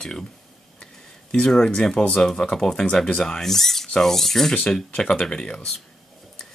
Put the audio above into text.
YouTube. These are examples of a couple of things I've designed, so if you're interested, check out their videos.